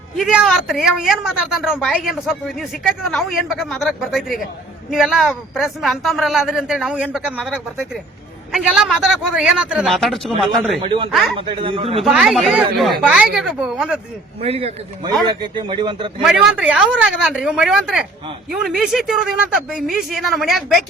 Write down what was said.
ಇದ್ಯಾವ ಅರ್ಥ ರೀ? ಅವ ಏನ್ ಮಾತಾಡ್ತಾನ್ರಿ? ಅವ್ನ ಬಾಯಿಗೆ ಏನ್ ಸ್ವಲ್ಪ ನೀವು ಸಿಕ್ಕೈತಿ, ನಾವು ಏನ್ ಬೇಕಾದ್ ಮಾತಾಡಕ್ ಬರ್ತೈತ್ರಿ. ಈಗ ನೀವೆಲ್ಲ ಪ್ರೆಸ್ ಅಂತಂಬ್ರಲ್ಲ ಅದ್ರಿ ಅಂತೇಳಿ ನಾವು ಏನ್ ಬೇಕಾದ್ ಮಾತಾಡಕ್ ಬರ್ತೈತ್ರಿ. ಹಂಗೆಲ್ಲ ಮಾತಾಡಕ್ ಹೋದ್ರೆ ಏನಾತ್ರಿ ಅದ? ಮಾತಾಡ್ರಿ, ಮಾತಾಡ್ರಿ. ಬಾಯಿಗೆ ಒಂದು ಮಡಿವಂತ್ರ ಯಾವ ಊರಾಗದಾನ್ರಿ ಇವ್ ಮಡಿವಂತ್ರೆ? ಇವ್ನ ಮೀಸಿ ತಿರೋದು ಇವನಂತ ಮೀಸಿ ನನ್ನ ಮನ್ಯಾಗ ಬೆಕ್ಕಿ.